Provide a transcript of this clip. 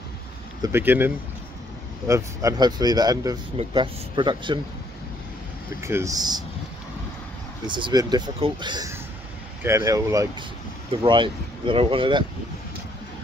The beginning of, and hopefully the end of Macbeth production, because this has been difficult getting it all like the right that I wanted it.